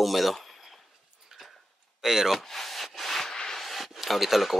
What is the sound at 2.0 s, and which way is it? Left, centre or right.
Speech, centre.